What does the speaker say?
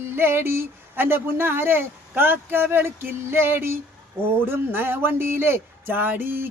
Lady എന്റെ പുന്നാരെ കാക്ക വെളുക്കില്ലേടി, ഓടുന്ന വണ്ടിയിലെ ചാടി.